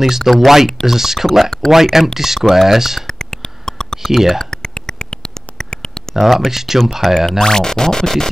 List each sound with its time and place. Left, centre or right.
0.2 s speech: centre
3.1 s a sound: centre
4.0 s speech: centre
4.5 s a sound: left
6.1 s speech: centre
7.2 s speech: centre